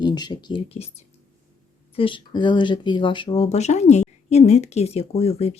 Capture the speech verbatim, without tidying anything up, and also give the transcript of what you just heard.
інша кількість. Це ж залежить від вашого бажання і нитки, з якою ви.